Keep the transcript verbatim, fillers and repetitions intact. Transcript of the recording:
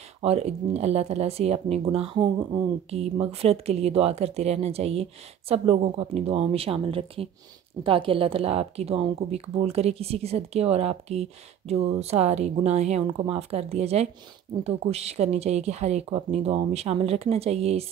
और अल्लाह ताला से अपने गुनाहों की मग़फ़िरत के लिए दुआ करते रहना चाहिए। सब लोगों को अपनी दुआओं में शामिल रखें ताकि अल्लाह ताला आपकी दुआओं को भी कबूल करे किसी के सदक़े और आपकी जो सारे गुनाह हैं उनको माफ़ कर दिया जाए। तो कोशिश करनी चाहिए कि हर एक को अपनी दुआओं में शामिल रखना चाहिए। इस।